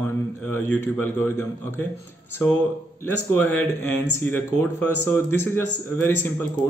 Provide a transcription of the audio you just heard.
on YouTube algorithm. Okay, so let's go ahead and see the code first. So this is just a very simple code.